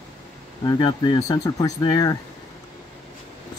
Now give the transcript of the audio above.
I've got the sensor push there.